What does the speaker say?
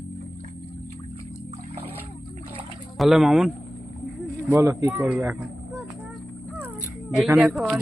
তাহলে মামুন বলো কি করবে এখন? যেখানে।